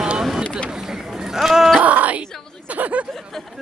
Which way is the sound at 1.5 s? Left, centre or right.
Centre.